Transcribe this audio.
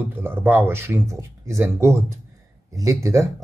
ال 24 فولت. إذا جهد ال LED ده.